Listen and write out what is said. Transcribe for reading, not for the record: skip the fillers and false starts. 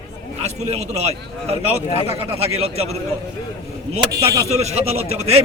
কাশফুলের মতন হয়, তার গাঁত কাটা কাটা থাকে লজ্জাবতীর গাঁত। মদ্দা গাছ হলো সাদা লজ্জাবতী।